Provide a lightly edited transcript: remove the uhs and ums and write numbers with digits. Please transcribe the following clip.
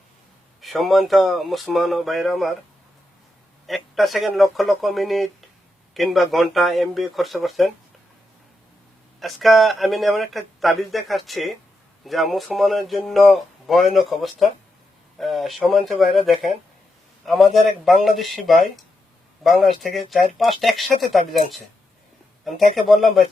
সম্মানিত মুসলমান ভাইরা আমার, একটা সেকেন্ড লক্ষ লক্ষ মিনিট কিংবা ঘন্টা এমবি খরচ করছেন। আজকে আমি এমন একটা তাবিজ দেখাচ্ছি যা মুসলমানের জন্য ভয়ানক অবস্থা। সম্মানিত ভাইরা দেখেন, আমাদের এক বাংলাদেশি ভাই বাংলাদেশ থেকে 4-5টা একসাথে তাবিজ আনছে। আমি তাকে বললাম, ভাই।